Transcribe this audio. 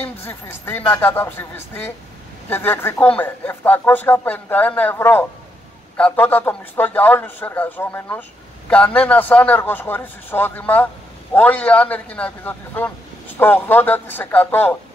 Μην ψηφιστεί, να καταψηφιστεί και διεκδικούμε 751 ευρώ κατώτατο μισθό για όλους τους εργαζόμενους, κανένας άνεργος χωρίς εισόδημα, όλοι οι άνεργοι να επιδοτηθούν στο 80%